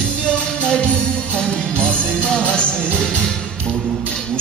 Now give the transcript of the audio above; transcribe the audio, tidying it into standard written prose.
来你马西马西，无论。